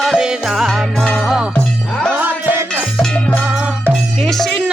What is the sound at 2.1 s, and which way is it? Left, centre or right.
Music, right.